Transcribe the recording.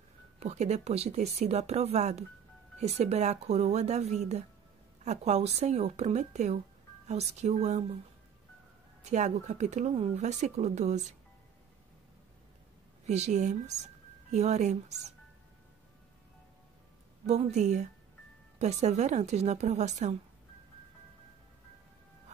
porque depois de ter sido aprovado, receberá a coroa da vida, a qual o Senhor prometeu aos que o amam. Tiago capítulo 1, versículo 12. Vigiemos e oremos. Bom dia, perseverantes na provação.